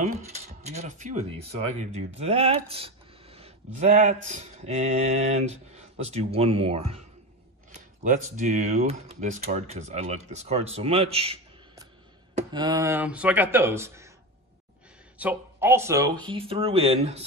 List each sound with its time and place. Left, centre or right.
0.0 s mechanisms: right
1.8 s speech: right
8.0 s speech: right; by 14.1 s centre
15.1 s speech: centre; by 17.2 s right